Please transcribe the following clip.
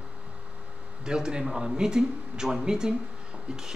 Deel te nemen aan een meeting, join meeting. Ik